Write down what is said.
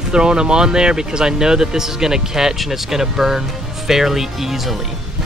Throwing them on there because I know that this is gonna catch and it's gonna burn fairly easily.